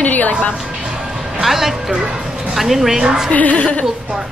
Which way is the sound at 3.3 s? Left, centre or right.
Left.